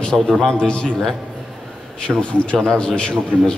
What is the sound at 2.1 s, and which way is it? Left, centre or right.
Speech, right.